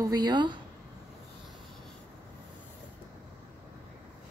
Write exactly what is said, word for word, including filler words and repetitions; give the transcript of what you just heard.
Over here.